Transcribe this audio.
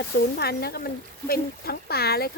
สูญพันธุ์นะก็มันเป็นทั้งป่าเลยค่ะ